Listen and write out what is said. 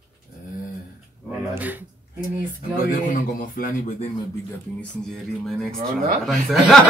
Eh. Unaonaje? Eunice By the way, kuna Glory. ngoma fulani by then nimepiga up Eunice Njeri, my next track. Unaona? Hata.